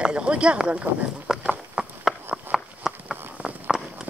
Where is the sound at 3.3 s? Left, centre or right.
Right.